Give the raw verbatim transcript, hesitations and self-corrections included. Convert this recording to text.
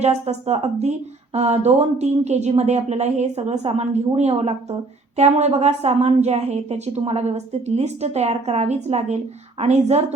जास्त असतं. अगदी दोन तीन के जीमध्ये आपल्याला हे सगळं सामान घेऊन यावं लागतं. त्यामुळे बघा, सामान जे आहे त्याची तुम्हाला व्यवस्थित लिस्ट तयार करावीच लागेल. आणि जर